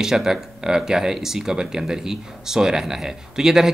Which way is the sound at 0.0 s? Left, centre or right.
Centre.